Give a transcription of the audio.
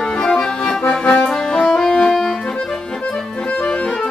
(no speech)